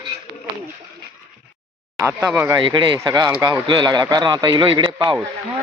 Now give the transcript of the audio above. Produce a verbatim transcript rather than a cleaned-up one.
आता बघा, इकडे सगळा आमका उचलू लागला, कारण आता इलो इकडे पाऊस.